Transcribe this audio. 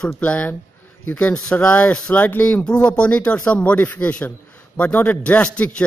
Plan. You can try slightly improve upon it or some modification, but not a drastic change.